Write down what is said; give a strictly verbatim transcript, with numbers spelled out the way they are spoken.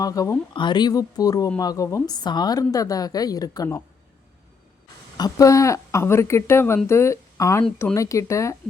அறிவுபூர்வமாகவும் சார்ந்ததாக இருக்கணும். அப்போ அவர்கிட்ட வந்து ஆண் துணைக்கிட்ட.